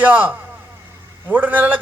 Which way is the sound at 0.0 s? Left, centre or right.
Right.